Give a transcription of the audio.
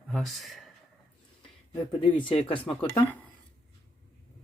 Газ. Ви подивіться, яка смакота.